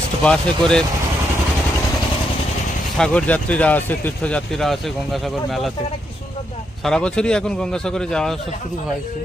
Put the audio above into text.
বাসে করে সাগর যাত্রীরা আসে, তীর্থযাত্রীরা আসে গঙ্গাসাগর মেলাতে। সারা বছরই এখন গঙ্গাসাগরে যাওয়া আসা শুরু হয়েছে।